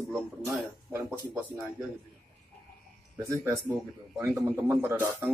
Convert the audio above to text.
Belum pernah ya, paling posting-posting aja gitu ya. Biasanya Facebook gitu, paling teman-teman pada datang.